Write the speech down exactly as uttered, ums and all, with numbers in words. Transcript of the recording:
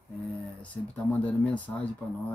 É, sempre tá mandando mensagem pra nós.